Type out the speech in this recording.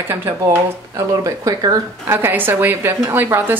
Come to a boil a little bit quicker. Okay, so we have definitely brought this